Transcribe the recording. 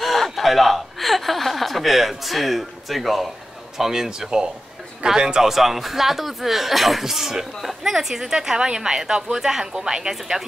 太辣，特别吃这个炒面之后，隔天早上拉肚子。拉肚子。那个其实在台湾也买得到，不过在韩国买应该是比较便宜。